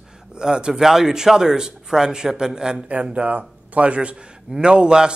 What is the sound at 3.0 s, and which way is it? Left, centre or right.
A man's voice, right.